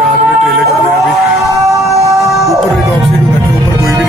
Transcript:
8 बजे ट्रेलर चल रहे हैं अभी। ऊपर भी टॉप सीट में बैठे, ऊपर कोई भी।